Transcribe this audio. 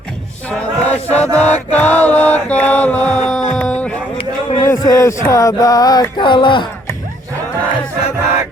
সাদা সাদা কালা কালা, সে সাদা কালা।